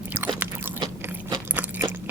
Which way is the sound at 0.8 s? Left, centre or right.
Right.